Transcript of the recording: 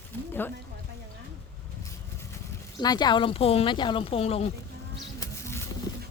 เดี๋ยว น่าจะเอาลำโพงน่าจะเอาลำโพงลง